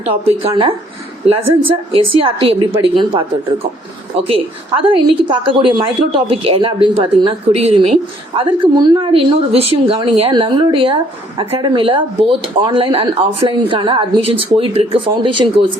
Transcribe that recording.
டாபிக்கான லெசன்ஸை SCERT எப்படி படிக்கணும்னு பார்த்துட்டு இருக்கோம். ஓகே, அதில் இன்னைக்கு பார்க்கக்கூடிய மைக்ரோ டாபிக் என்ன அப்படின்னு பார்த்தீங்கன்னா குடியுரிமை. அதற்கு முன்னாடி இன்னொரு விஷயம் கவனிங்க. நம்மளுடைய அகாடமியில் both online and ஆஃப்லைனுக்கான admissions போயிட்டு இருக்கு ஃபவுண்டேஷன் கோர்ஸ்.